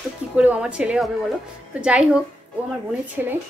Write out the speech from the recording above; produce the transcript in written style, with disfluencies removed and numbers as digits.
তো কী করে ও আমার ছেলে হবে বলো? তো যাই হোক, ও আমার বোনের ছেলে।